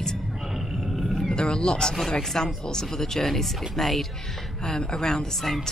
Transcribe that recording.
But there are lots of other examples of other journeys that it made around the same